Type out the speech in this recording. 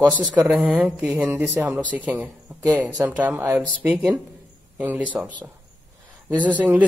कोशिश कर रहे हैं कि हिंदी से हम लोग सीखेंगे। Okay, sometime I will speak in English also. This is English.